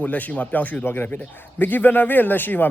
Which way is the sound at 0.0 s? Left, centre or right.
Left.